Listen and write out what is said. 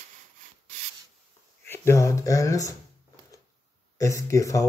Startelf SGV.